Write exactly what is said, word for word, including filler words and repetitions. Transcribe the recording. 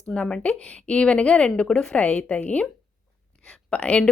చేసుకున్నామంటే ఈవెన్గా రెండు కూడా ఫ్రై అవుతాయి. ఎండు.